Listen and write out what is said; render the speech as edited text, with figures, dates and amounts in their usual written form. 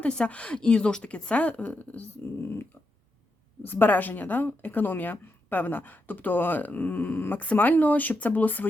І знову ж таки, це збереження, да, економія певна. Тобто максимально, щоб це було своє.